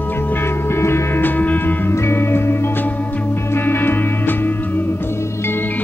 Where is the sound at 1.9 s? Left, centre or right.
Left.